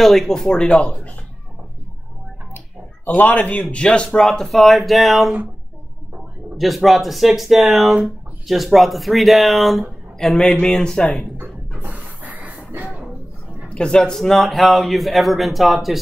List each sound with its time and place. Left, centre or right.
0.0 s a man's voice: centre
0.7 s a man's voice: left
3.2 s a man's voice: left; by 5.3 s centre
6.6 s a man's voice: centre
11.8 s a sound: right
13.7 s a man's voice: centre